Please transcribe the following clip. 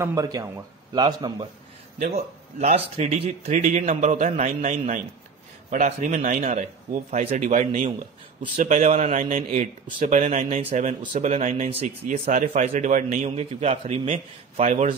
Number क्या होगा? Last number देखो, last three digit number होता है 999, बट आखिरी में 9 आ रहा है, वो 5 से डिवाइड नहीं होगा। उससे पहले वाला 998, उससे पहले 997, उससे पहले 996, ये सारे 5 से डिवाइड नहीं होंगे क्योंकि आखिरी में 5 और